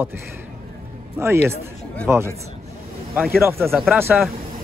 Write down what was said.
No i jest dworzec. Pan kierowca zaprasza.